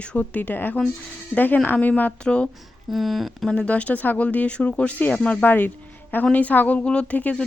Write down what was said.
সত্যিটা। এখন দেখেন আমি মাত্র মানে 10টা ছাগল দিয়ে শুরু করছি আমার বাড়ির। এখন এই ছাগলগুলোর থেকে।